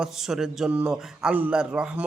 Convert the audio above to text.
বৎসরের জন্য আল্লাহর রহমত।